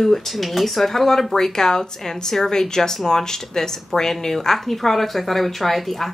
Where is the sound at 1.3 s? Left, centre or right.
Centre.